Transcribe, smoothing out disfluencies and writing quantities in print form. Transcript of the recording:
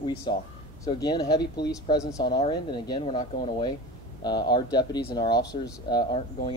We saw. So again, a heavy police presence on our end, and again, we're not going away. Our deputies and our officers aren't going.